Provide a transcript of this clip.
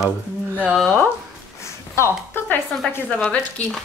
No. O, tutaj są takie zabaweczki.